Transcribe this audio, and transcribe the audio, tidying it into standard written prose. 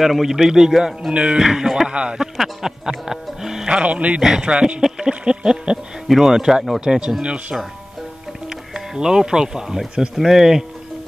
At him with your BB gun? No, no, I hide. I don't need the attraction. You don't want to attract no attention. No, sir. Low profile. Makes sense to me.